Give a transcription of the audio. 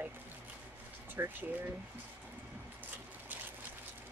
Like tertiary.